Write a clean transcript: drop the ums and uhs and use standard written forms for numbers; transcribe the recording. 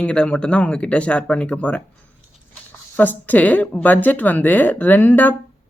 அப்படிங்கிறத மட்டும்தான் உங்ககிட்ட ஷேர் பண்ணிக்க போகிறேன். ஃபஸ்ட்டு பட்ஜெட் வந்து ரெண்டாக.